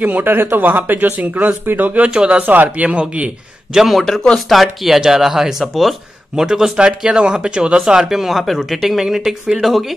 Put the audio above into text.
की मोटर है तो वहां पे जो सिंक्रोनस स्पीड होगी वो 1400 आरपीएम होगी। जब मोटर को स्टार्ट किया जा रहा है, सपोज मोटर को स्टार्ट किया था, वहां पे 1400 आरपीएम वहां पे rotating magnetic field होगी।